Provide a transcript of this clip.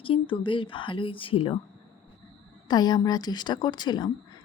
কিন্তু বেশ ভালোই ছিল। তাই আমরা চেষ্টা করছিলাম।